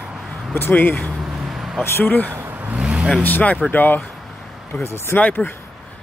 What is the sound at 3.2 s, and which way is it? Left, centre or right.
Speech, left.